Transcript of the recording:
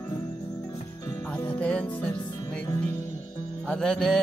Other dancers may be, other.